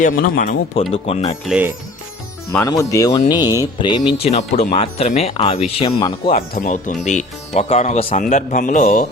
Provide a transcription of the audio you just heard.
మనము పొందుకున్నట్లే. మనము దేవుణ్ణి ప్రేమించినప్పుడు మాత్రమే ఆ విషయం మనకు అర్థమవుతుంది. ఒకానొక సందర్భంలో